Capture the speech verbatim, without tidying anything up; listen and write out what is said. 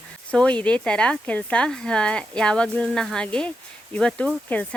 So ಇದೇ ಥರ ಕೆಲಸ ಯಾವಾಗಲೂ ಹಾಗೆ ಇವತ್ತು ಕೆಲಸ.